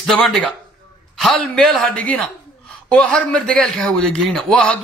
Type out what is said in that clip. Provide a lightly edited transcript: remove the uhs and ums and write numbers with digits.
Isdaba dhiga, hal meel ha dhigina oo har mar dagaalka ha wadagelina. Waa.